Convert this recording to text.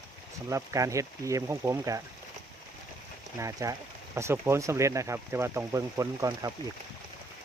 สำหรับการเฮ็ด EM ของผมก็ น่าจะประสบผลสำเร็จนะครับ แต่ว่าต้องเบิ่งผลก่อนครับอีก